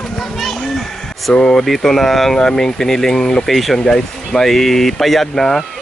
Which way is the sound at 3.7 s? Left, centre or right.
Centre.